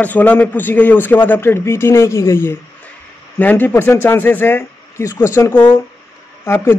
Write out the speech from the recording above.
2016 में पूछी गई है, उसके बाद अपडेट रिपीट ही नहीं की गई है। 90% चांसेस है कि इस क्वेश्चन को आपके।